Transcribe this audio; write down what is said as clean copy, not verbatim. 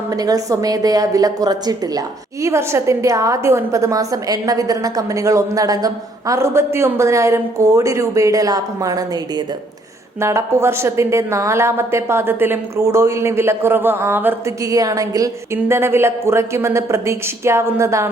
കമ്പനികൾ സ്വമേധയാ വില കുറച്ചിട്ടില്ല. ഈ വർഷത്തിന്റെ ആദ്യ 9 മാസം എണ്ണ വിതരണ കമ്പനികൾ ഒന്നടങ്കം 69,000 കോടി രൂപയുടെ ലാഭമാണ് നേടിയത്. നടപ്പു വർഷത്തിന്റെ നാലാമത്തെ പാദത്തിലും ക്രൂഡ് ഓയിലിന് വിലക്കുറവ് ആവർത്തിക്കുകയാണെങ്കിൽ ഇന്ധനവില കുറയ്ക്കുമെന്ന് പ്രതീക്ഷിക്കാവുന്നതാണ്.